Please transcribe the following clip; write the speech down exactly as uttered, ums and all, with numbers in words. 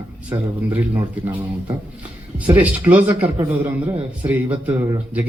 Sir, ಒಂದು reel ನೋಡ್ತೀನಿ ನಾನು ಅಂತ. ಸರಿ, ಎಷ್ಟು ಕ್ಲೋಸ್ ಆಗಿ ಕರ್ಕೊಂಡು ಹೋದ್ರು ಅಂದ್ರೆ, ಸರಿ, ಇವತ್ತು ಜಗ್ಗಿ.